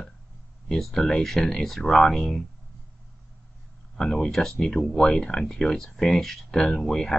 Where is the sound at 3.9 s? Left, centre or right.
Centre.